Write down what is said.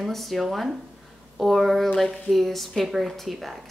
Stainless steel one, or like these paper tea bags.